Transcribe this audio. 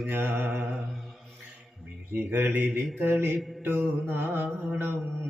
ഞാൻ. മിഴികളിലിതളിട്ടു നാണം.